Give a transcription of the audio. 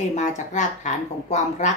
มาจากรากฐานของความรัก